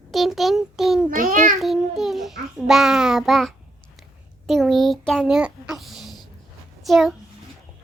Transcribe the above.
Tin tin tin tin tin tin. বাবা, তুমি কেন আসছো?